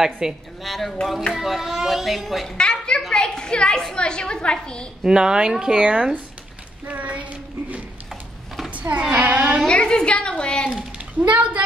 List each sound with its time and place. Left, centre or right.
0.2 s speech: centre
0.7 s speech: centre
2.5 s a sound: centre
3.1 s a child's voice: centre
5.0 s speech: centre
6.9 s child singing: right
8.6 s a sound: right
9.2 s a child's voice: right
9.7 s a woman's voice: centre
11.0 s a woman's voice: right